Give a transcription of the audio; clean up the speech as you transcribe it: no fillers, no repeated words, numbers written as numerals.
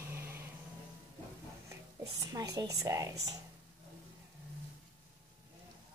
This is my face, guys.